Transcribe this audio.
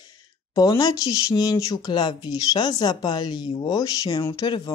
Po naciśnięciu klawisza zapaliło się czerwone.